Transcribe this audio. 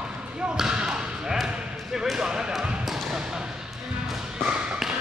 又出去了。哎，这回远了点。